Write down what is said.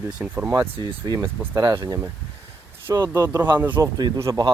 Інформацією, своїми спостереженнями. Щодо дрогани жовтої, дуже багато.